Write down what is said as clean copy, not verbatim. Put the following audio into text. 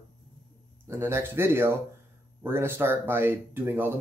In the next video, we're going to start by doing all the